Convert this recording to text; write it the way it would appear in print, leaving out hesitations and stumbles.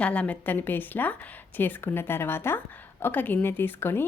చాలా మెత్తని పేస్ట్లా చేసుకున్న తర్వాత ఒక గిన్నె తీసుకొని.